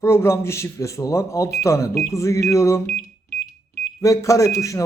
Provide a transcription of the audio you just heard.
Programcı şifresi olan 6 tane 9'u giriyorum. Ve kare tuşuna